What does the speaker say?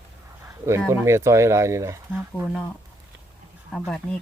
เอิ้นคนเมซอยหลายนี่นะ เนาะปู่เนาะ เอาบัดนี้